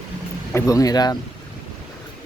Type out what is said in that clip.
এবং এরা।